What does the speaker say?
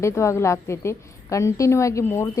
ಖಂಡಿತವಾಗ್ಲೂ ಆಗ್ತೈತಿ. ಕಂಟಿನ್ಯೂ ಆಗಿ 3.